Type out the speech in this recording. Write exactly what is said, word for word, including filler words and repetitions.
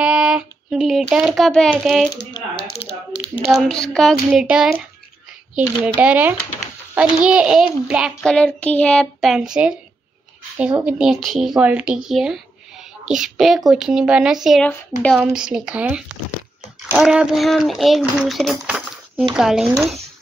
Glitter का packet, dumps का glitter, ये ग्लिटर है। और ये एक ब्लैक कलर की है पेंसिल, देखो कितनी अच्छी क्वालिटी की है। इस पे कुछ नहीं बना, सिर्फ डम्स लिखा है। और अब हम एक दूसरे निकालेंगे।